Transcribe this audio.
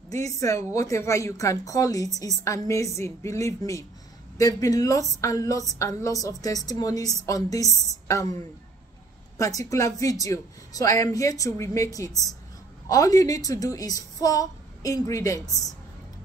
This whatever you can call it is amazing, believe me. There've been lots and lots and lots of testimonies on this particular video, so I am here to remake it. All you need to do is 4 ingredients.